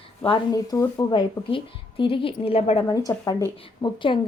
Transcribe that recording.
వారిని తూర్పు వైపుకి తిరిగి నిలబడమని చెప్పండి. ముఖ్యంగా.